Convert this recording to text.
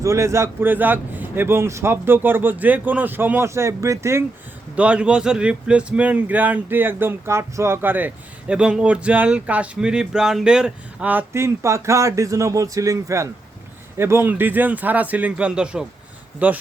জ্বলে যাক, পুড়ে যাক এবং শব্দ করব, যে কোনো সমস্যা, এভরিথিং 10 বছর রিপ্লেসমেন্ট গ্যারান্টি, একদম কাঠ সহকারে। এবং অরিজিনাল কাশ্মীরি ব্র্যান্ডের তিন পাখা designeable ceiling fan এবং ডিজাইন ছাড়া সিলিং ফ্যান। দর্শক।